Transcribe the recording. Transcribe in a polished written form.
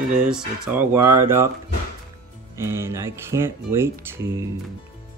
It is. It's all wired up, and I can't wait to